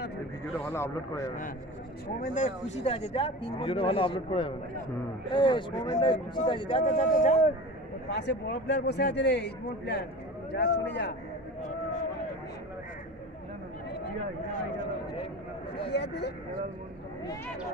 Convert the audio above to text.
এই ভিডিওটা ভালো আপলোড করা যাবে। সৌমেন দা খুশিতে আছে, যা তিন ভিডিওটা ভালো আপলোড করা যাবে। এই সৌমেন দা খুশিতে আছে, যা যা যা যা, যা। পাশে বড় প্লেয়ার বসে আছে রে, স্মল প্লেয়ার, যা চলে যা। কি আছে?